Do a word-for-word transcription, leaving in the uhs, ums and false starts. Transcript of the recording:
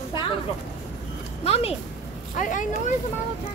Mommy, I, I know it's a.